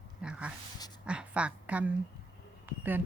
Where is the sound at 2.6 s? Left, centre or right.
Centre.